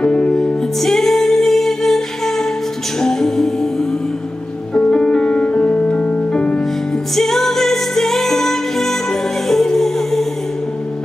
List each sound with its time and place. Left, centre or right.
0.0 s music: centre
0.7 s music: centre
4.7 s music: left
7.2 s music: centre